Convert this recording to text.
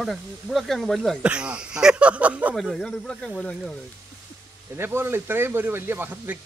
ഇവിടൊക്കെ അങ്ങ് വലുതായി, ഇവിടെ എല്ലാം വലുതായി, ഇവിടൊക്കെ അങ്ങ് വലുതായി. എന്നെ പോലുള്ള ഇത്രയും ഒരു വലിയ മഹത് വ്യക്തി.